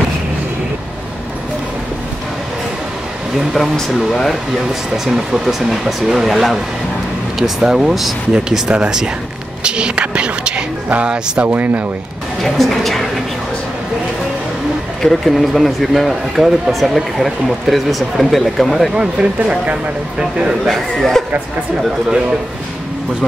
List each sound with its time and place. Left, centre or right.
3.5 s speech: centre
4.9 s speech: centre
9.6 s a sound: centre
11.4 s speech: right
12.4 s a sound: centre
15.0 s speech: centre
18.9 s speech: right
20.6 s speech: centre